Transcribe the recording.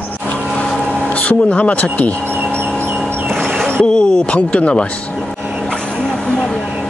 숨은 하마 찾기. 오, 방귀 꼈나봐. 아니야, 두 마리야.